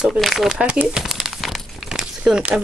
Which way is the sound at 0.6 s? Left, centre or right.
Centre.